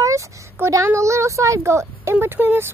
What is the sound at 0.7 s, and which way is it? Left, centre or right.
A woman's voice, right.